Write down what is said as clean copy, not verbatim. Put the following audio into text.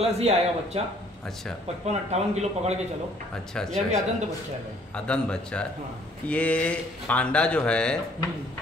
Plus ही आएगा बच्चा। अच्छा। 55-58 किलो पकड़ के चलो। अच्छा। ये अभी अदंत बच्चा है भाई। अदंत बच्चा है। हाँ। ये पांडा जो है।